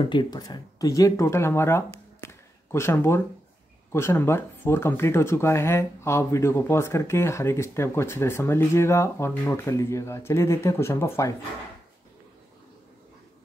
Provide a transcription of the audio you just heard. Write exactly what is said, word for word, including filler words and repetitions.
Twenty eight percent. तो ये total हमारा question number question number four complete हो चुका है। आप वीडियो को पॉज करके हर एक स्टेप को अच्छी तरह समझ लीजिएगा और नोट कर लीजिएगा। चलिए देखते हैं question number five.